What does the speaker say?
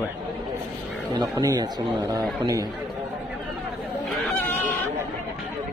كاينه قنيه تما، راه قنيه.